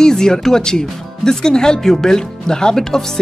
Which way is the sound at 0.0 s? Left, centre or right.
Centre.